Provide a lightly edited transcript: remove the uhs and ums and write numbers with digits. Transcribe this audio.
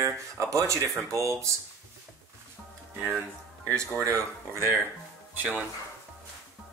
A bunch of different bulbs. And here's Gordo over there, chilling.